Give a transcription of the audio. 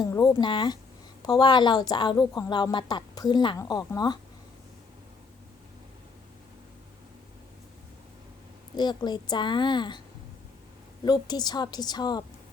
1 รูปนะ เพราะว่าเราจะเอารูปของเรามาตัดพื้นหลังออกเนาะ เลือกเลยจ้า รูปที่ชอบที่ชอบ